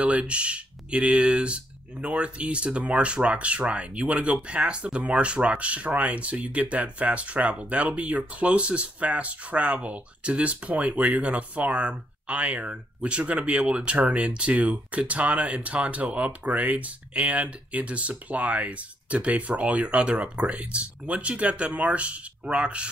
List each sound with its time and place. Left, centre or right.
0.0 s speech: right